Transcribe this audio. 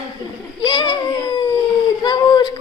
Єй! Два вушка!